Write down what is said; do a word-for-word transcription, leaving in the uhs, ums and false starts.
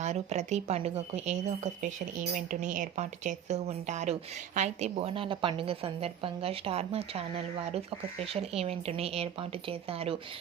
వారు ప్రతి పండుగకు ఏదో ఒక స్పెషల్ ఈవెంట్ని ఏర్పాటు చేస్తూ ఉంటారు. అయితే బోనాల పండుగ సందర్భంగా స్టార్ మా ఛానల్ వారు ఒక స్పెషల్ ఈవెంట్ని ఏర్పాటు చేశారు.